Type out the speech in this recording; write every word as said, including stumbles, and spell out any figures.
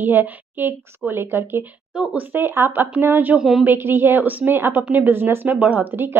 है केक्स को लेकर के, तो उससे आप अपना जो होम बेकरी है उसमें आप अपने बिजनेस में बढ़ोतरी कर।